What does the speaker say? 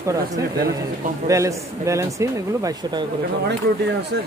করা আছে, balance hill, এগুলো 2200 টাকা করে। অনেকগুলো ডিজাইন আছে।